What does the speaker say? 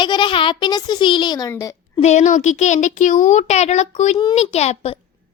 ഒരു happiness feel ചെയ്യുന്നുണ്ട്. ദേ നോക്കിക്കേ, എന്റെ ക്യൂട്ടായിട്ടുള്ള കുഞ്ഞി ക്യാപ്പ്.